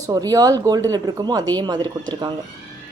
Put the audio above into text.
So real கோல்டில் எப்படி இருக்குமோ அதே மாதிரி கொடுத்துருக்காங்க.